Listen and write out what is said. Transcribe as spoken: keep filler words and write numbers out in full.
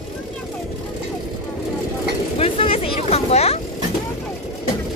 물속에서 이륙한 거야?